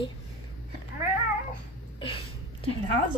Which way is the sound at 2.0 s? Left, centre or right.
Left.